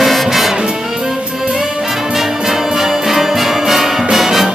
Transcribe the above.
(no speech)